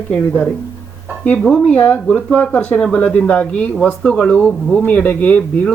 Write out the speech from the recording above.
ಕೇಳಿದ್ದಾರೆ. ಈ ಭೂಮಿಯ ಗುರುತ್ವಾಕರ್ಷಣೆ ಬಲದಿಂದಾಗಿ ವಸ್ತುಗಳು ಭೂಮಿಯೆಡೆಗೆ.